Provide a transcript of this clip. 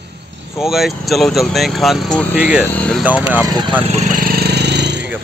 So guys चलो चलते हैं खानपुर, ठीक है। मिलता हूँ मैं आपको खानपुर में, ठीक है।